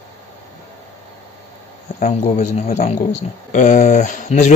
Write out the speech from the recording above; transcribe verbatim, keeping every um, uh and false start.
በጣም ጎበዝ ነው። በጣም ጎበዝ ነው። እነዚህ።